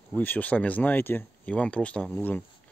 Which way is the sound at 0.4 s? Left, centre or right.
Left.